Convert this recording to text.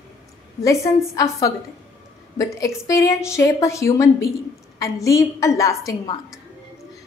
Lessons are forgotten, but experience shape a human being and leave a lasting mark.